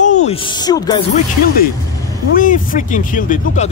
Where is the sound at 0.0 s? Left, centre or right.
Left.